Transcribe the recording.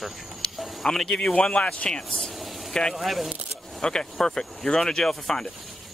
I'm going to give you one last chance, okay? I don't have any. Okay, perfect. You're going to jail if I find it.